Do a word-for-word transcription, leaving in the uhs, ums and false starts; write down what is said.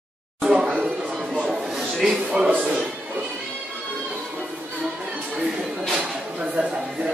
شريف.